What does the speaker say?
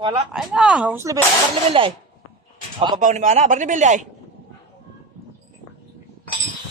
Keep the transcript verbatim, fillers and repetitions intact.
Wala. Ay na, hus level, bar level ay. Papapaw ni mana, bar level ay.